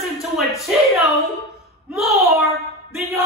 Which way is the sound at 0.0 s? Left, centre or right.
Centre.